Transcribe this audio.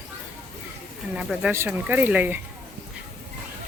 અને આપણે દર્શન કરી લઈએ.